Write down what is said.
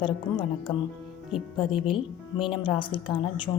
அனைவருக்கும் வணக்கம். இப்பதிவில் மீனம் ராசிக்கான ஜூன்.